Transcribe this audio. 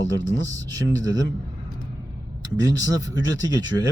Kaldırdınız. Şimdi dedim birinci sınıf ücreti geçiyor.